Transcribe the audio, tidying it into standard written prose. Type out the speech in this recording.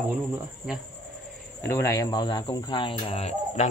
4 hôm nữa nhá. Cái đôi này em báo giá công khai là đang.